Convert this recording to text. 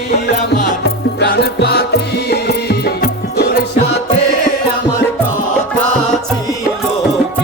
আমার প্রাণ পাখি, তোর সাথে আমার কথা ছিল।